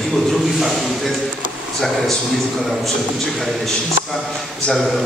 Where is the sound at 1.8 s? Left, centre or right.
Centre.